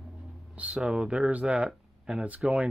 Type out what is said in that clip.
So there's that, and it's going